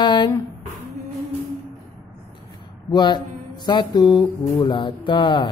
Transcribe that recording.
Buat satu bulatan.